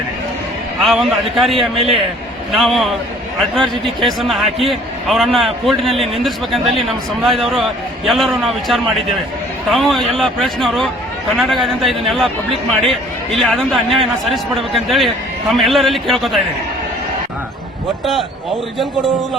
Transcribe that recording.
ಆ ಒಂದು ಅಧಿಕಾರಿಯ ಮೇಲೆ ನಾವು ಅಟ್ರಾಸಿಟಿ ಕೇಸನ್ನು ಹಾಕಿ ಅವರನ್ನ ಕೋರ್ಟಿನಲ್ಲಿ ನಿಂದಿರ್ಸ್ಬೇಕಂತೇಳಿ ನಮ್ಮ ಸಮುದಾಯದವರು ಎಲ್ಲರೂ ನಾವು ವಿಚಾರ ಮಾಡಿದ್ದೇವೆ. ತಾವು ಎಲ್ಲ ಪ್ರೆಸ್ನವರು ಕರ್ನಾಟಕದಾದ್ಯಂತ ಇದನ್ನೆಲ್ಲ ಪಬ್ಲಿಕ್ ಮಾಡಿ ಇಲ್ಲಿ ಆದಂತ ಅನ್ಯಾಯನ ಸರಿಸ್ಬಿಡ್ಬೇಕಂತೇಳಿ ತಮ್ಮ ಎಲ್ಲರಲ್ಲಿ ಕೇಳ್ಕೊತಾ ಇದ್ದೇನೆ. ಒಟ್ಟ ಅವ್ರು ರಿಜನ್ ಕೊಡೋರು.